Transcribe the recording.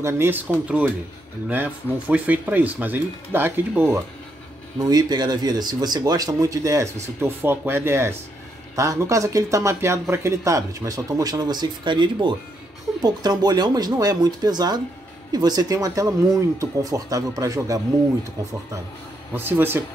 Nesse controle, ele não foi feito para isso, mas ele dá aqui de boa. No Wii pegar da vida, se você gosta muito de DS, se o teu foco é DS, tá? No caso aqui ele tá mapeado para aquele tablet, mas só tô mostrando a você que ficaria de boa. Um pouco trambolhão, mas não é muito pesado. E você tem uma tela muito confortável para jogar, muito confortável. Então, se você